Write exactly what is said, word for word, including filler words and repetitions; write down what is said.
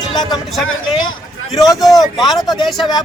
జిల్లా కమిటీ సభ్యుడిని. ఈరోజు భారతదేశ వ్యాప్తంగా.